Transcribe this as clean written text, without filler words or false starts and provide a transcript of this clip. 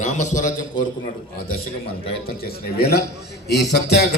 గ్రామ స్వరాజ్యం కోరుకున్నాడు. ఆ దశగా మనం ప్రయత్నం చేసిన వేళ ఈ సత్యాగ్రహ.